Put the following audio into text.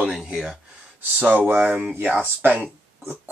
In here. So yeah, I spent